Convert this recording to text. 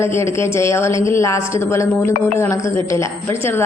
എടുക്കുകയോ ചെയ്യാവോ, അല്ലെങ്കിൽ ലാസ്റ്റ് ഇതുപോലെ നൂല് നൂല് കണക്ക് കിട്ടില്ല. അപ്പോൾ ചെറുതാ.